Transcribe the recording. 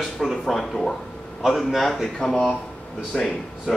For the front door. Other than that, they come off the same. So.